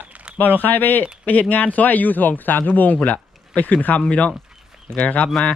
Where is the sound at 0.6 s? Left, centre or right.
Left.